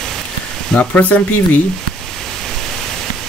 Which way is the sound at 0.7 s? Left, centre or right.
Left.